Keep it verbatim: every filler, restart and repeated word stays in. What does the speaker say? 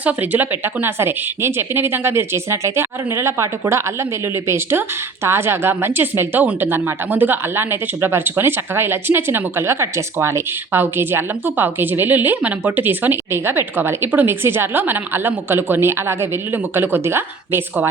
So ఫ్రిడ్జ్లో పెట్టకున్నా సరే నేను చెప్పిన విధంగా మీరు చేసినట్లయితే ఆరు నెలల పాటు కూడా అల్లం వెల్లుల్లి పేస్ట్ తాజాగా మంచి స్మెల్తో ఉంటుందన్నమాట. ముందుగా అల్లాన్ని అయితే శుభ్రపరచుకొని చక్కగా ఇలా చిన్న చిన్న ముక్కలుగా కట్ చేసుకోవాలి. పావు కేజీ అల్లంకు పావు కేజీ వెల్లుల్లి మనం పొట్టు తీసుకొని రెడీగా పెట్టుకోవాలి. ఇప్పుడు మిక్సీ జార్లో మనం అల్లం ముక్కలు కొన్ని, అలాగే వెల్లుల్లి ముక్కలు కొద్దిగా వేసుకోవాలి.